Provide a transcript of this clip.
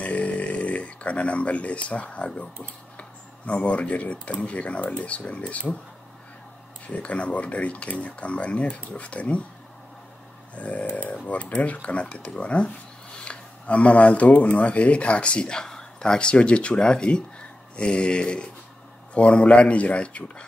Kana nan balleessa, haa ga'u kun. No border jettanii ishee kana balleessuu dandeessu. Ishee kana borderiin keenya akka hin banneef dhuftanii border kanatti itti goona. Amma maaltu nu hafee? Taaksiidha. Taaksii hojjechuudhaaf foormulaan ni jira jechuudha.